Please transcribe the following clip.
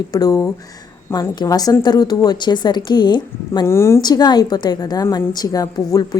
ఇప్పుడు మనకి వసంత ఋతువు వచ్చేసరికి మంచిగా అయిపోతాయి కదా, మంచిగా పువ్వులు.